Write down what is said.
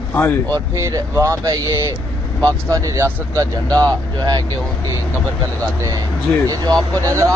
हाँ जी। और फिर वहाँ पे ये पाकिस्तानी रियासत का झंडा जो है कि उनकी कब्र पे लगाते हैं। जी। ये जो आपको नजर।